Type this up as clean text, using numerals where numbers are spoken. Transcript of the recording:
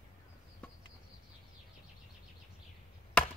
(no speech)